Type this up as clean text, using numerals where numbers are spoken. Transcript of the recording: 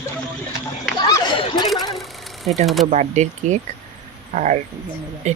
এটা হলো বার্থডের কেক। আর।